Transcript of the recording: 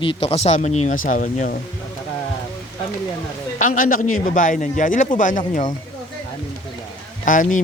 Dito kasama niyo yung asawa niyo. At saka pamilya na rin. Ang anak niyo yung babae nandyan. Ilan po ba anak niyo? Anim sila. Anim.